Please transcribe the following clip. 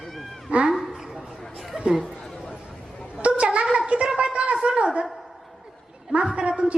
हा? तुमच्या लग्नात किती रुपये तोळा सोनं होतं? माफ करा तुमची.